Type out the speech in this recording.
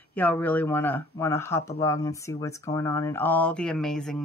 Y'all really wanna hop along and see what's going on and all the amazing.